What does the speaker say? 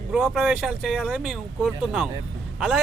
గృహప్రవేశాలు చేయాలని మేము కోరుతున్నాము. అలాగే.